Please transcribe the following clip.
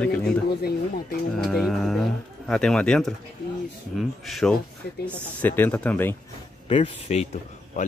Que lindo. Tem duas em uma, tem uma dentro dela. Ah, tem uma dentro? Isso. Show. 70 70 também. Perfeito. Olha.